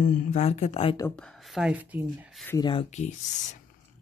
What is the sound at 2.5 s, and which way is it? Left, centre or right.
Speech, centre.